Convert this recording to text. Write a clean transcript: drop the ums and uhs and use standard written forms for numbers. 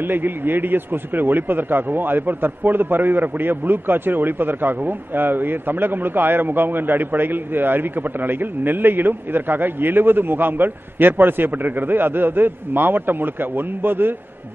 நெல்லையில் ஏடிஎஸ் கொசுக்களை ஒழிப்பதற்காகவும் அதேபோல் தற்பொழுது பரவி வரக்கூடிய புளூ காய்ச்சலை ஒழிப்பதற்காகவும் தமிழகம் முழுக்க 1000 முகாம்கள் என்ற அடிப்படையில் அறிவிக்கப்பட்ட நிலையில் நெல்லையிலும் இதற்காக 70 முகாம்கள் ஏற்பாடு செய்யப்பட்டிருக்கிறது. அதாவது மாவட்டம் முழுக்க 9